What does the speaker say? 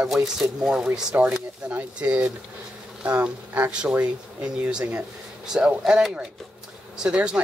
I wasted more restarting it than I did actually in using it. So at any rate, so there's my